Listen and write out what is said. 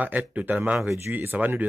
Être totalement réduit et ça va nous donner